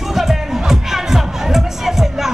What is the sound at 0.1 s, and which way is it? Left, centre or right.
Music, centre.